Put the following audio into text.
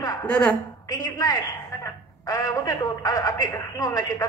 Да-да. Ты не знаешь, вот это вот, ну, значит,